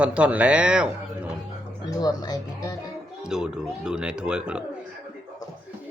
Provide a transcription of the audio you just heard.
ท่อนๆ แล้วนู่น รวมไอ้พี่ก็ ดูในถ้วยก็ลูก